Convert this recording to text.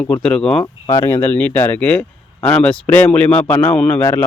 கொடுத்துருக்கோம். பாருங்கள், இந்த நீட்டாக இருக்குது. ஆனால் நம்ம ஸ்ப்ரே மூலிமா பண்ணால் இன்னும் வேறு.